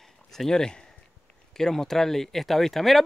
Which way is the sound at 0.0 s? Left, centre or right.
Centre.